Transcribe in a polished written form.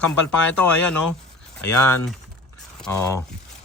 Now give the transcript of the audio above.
Kambal pa nga ito, ayan oh. Ayan. Oh.